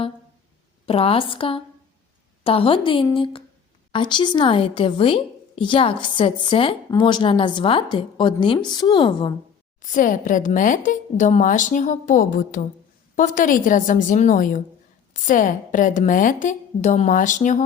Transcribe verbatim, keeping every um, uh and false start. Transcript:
праска та годинник. А чи знаєте ви, як все це можна назвати одним словом? Це предмети домашнього побуту. Повторіть разом зі мною. Це предмети домашнього.